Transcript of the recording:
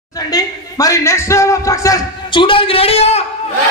అండి. మరి next level of success చూడడానికి రెడీయా?